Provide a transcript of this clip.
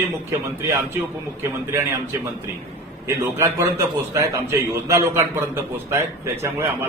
मुख्यमंत्री, आमचे उपमुख्यमंत्री आणि आमचे मंत्री हे लोकांपर्यंत पोहोचतायत, आमच्या योजना लोकांपर्यंत पोहोचतायत. त्याच्यामुळे आम्हाला.